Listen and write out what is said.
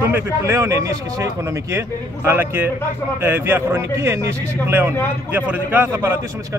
Επιπλέον ενίσχυση οικονομική, αλλά και διαχρονική ενίσχυση πλέον. Διαφορετικά θα παρατήσουμε τις